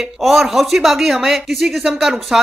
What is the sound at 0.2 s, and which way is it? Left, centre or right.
Speech, centre.